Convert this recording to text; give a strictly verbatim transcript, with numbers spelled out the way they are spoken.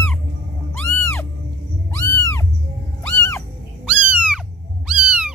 (no speech)